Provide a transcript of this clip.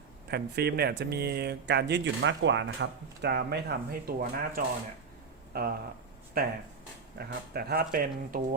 แผ่นฟิล์มเนี่ยจะมีการยืดหยุ่นมากกว่านะครับ จะไม่ทำให้ตัวหน้าจอเนี่ย แตก นะครับ แต่ถ้าเป็นตัว